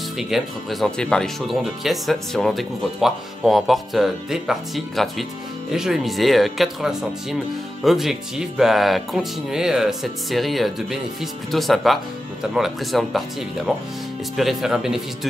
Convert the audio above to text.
Free Games représenté par les chaudrons de pièces. Si on en découvre 3, on remporte des parties gratuites. Et je vais miser 80 centimes. Objectif, continuer cette série de bénéfices plutôt sympa, notamment la précédente partie évidemment. Espérer faire un bénéfice de